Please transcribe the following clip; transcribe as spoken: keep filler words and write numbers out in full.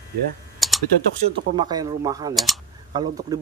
Ya. Itu cocok sih untuk pemakaian rumahan ya. Kalau untuk di